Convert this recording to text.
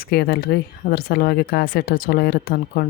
ಅದಲ್ರಿ, ಅದ್ರ ಸಲುವಾಗಿ ಕಾಸಿಟ್ರೆ ಚಲೋ ಇರುತ್ತೆ ಅಂದ್ಕೊಂಡು.